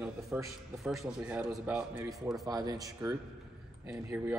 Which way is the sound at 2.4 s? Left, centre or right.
Centre.